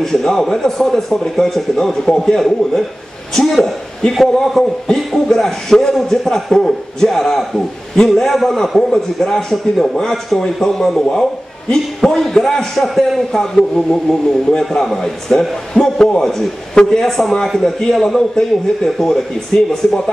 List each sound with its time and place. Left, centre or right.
0.0 s a man's voice: centre